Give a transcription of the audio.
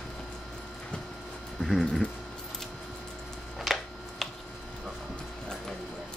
Uh-uh, not anywhere.